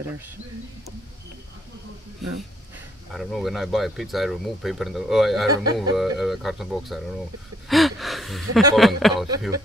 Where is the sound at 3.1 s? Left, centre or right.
Centre.